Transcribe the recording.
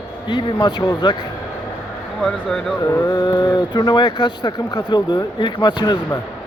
İyi bir maç olacak. Umarız öyle olur. Turnuvaya kaç takım katıldı? İlk maçınız mı?